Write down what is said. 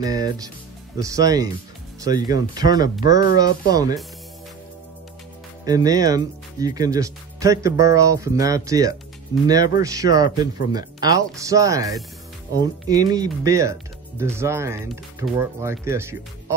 edge the same. So you're going to turn a burr up on it, and then you can just take the burr off and that's it. Never sharpen from the outside on any bit designed to work like this. You